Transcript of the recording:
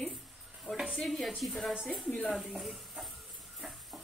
और इसे भी अच्छी तरह से मिला देंगे।